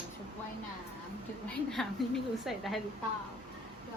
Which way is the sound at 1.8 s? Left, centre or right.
Centre.